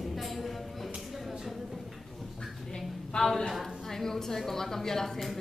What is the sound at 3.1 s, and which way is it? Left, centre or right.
Speech, left.